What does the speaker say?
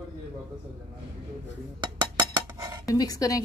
ये वापस आ जाना। मिक्स करें।